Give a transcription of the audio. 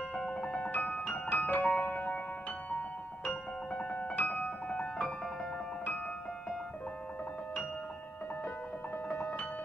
(no speech)